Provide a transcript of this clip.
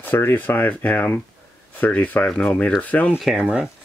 35mm 35mm film camera.